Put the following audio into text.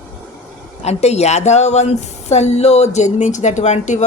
అంటే యాదవ వంశంలో జన్మించినటువంటి.